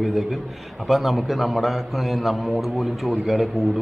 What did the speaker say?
ചെയ്തേക്ക്. അപ്പം നമുക്ക് നമ്മോട് പോലും ചോദിക്കാതെ കൂട്.